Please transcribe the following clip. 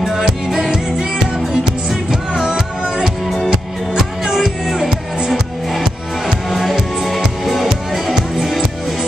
Not even ended up in the same park. I know you were bad. Well, what am I to do?